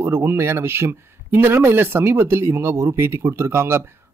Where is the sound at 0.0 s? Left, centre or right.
Right.